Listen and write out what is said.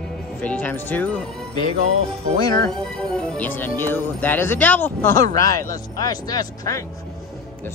50 times 2, big ol' winner. Yes, I knew. That is a devil. All right, let's ice this cake.